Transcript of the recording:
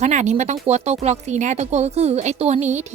ขนาดนี้ไม่ต้องกลัวตกหรอกสิ่งที่ต้องกลัวก็คือไอ้ตัวนี้